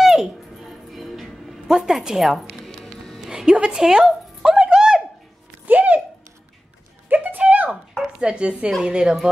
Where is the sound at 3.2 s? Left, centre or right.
Centre.